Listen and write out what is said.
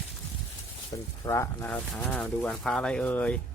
เป็นพระนะครับมาดูกันพระอะไรเอ่ย